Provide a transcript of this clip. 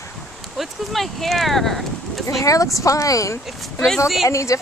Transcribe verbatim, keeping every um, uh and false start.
Well, it's because my hair. It's like, Your hair looks fine. It's It doesn't look any different.